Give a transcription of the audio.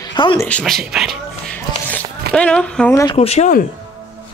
¿A dónde os vas a llevar? Bueno, a una excursión.